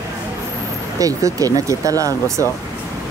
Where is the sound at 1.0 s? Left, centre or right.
Right.